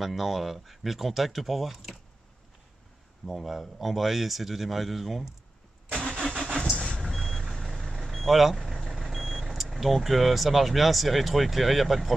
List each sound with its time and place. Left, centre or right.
0.0 s speech: centre
3.3 s speech: centre
5.9 s vehicle: centre
6.6 s vehicle: left
7.0 s reversing beeps: centre
8.0 s speech: centre